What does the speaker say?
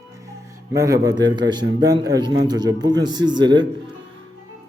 Merhaba değerli kardeşlerim, ben Ercüment Hoca. Bugün sizlere